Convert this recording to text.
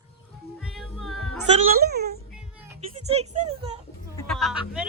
Merhaba. Sarılalım mı? Evet. Bizi çeksenize. Merhaba.